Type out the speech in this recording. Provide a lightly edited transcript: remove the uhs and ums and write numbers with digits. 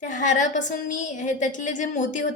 त्या हारापासून मी हे त्यातले जे मोती होते.